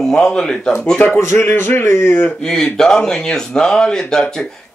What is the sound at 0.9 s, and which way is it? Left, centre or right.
A man's voice, left.